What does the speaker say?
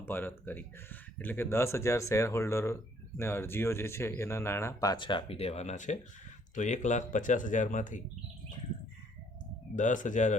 પરત કરી. એટલે કે 10,000 શેર હોલ્ડરોને અરજીઓ જે છે એના નાણાં પાછા આપી દેવાના છે. તો 1,50,000માંથી 10,000.